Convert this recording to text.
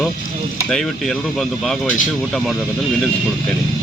ದಯವಿಟ್ಟು ಎಲ್ಲರೂ ಬಂದು ಭಾಗವಹಿಸಿ ಊಟ ಮಾಡಬೇಕಂತ ವಿನಂತಿಸಿಕೊಳ್ಳುತ್ತೇನೆ.